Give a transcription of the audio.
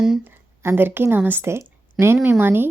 అందరికీ నమస్తే. నేను మీ మనీ.